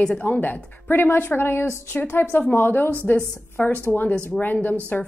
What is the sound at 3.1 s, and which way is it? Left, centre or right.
A woman's voice, left.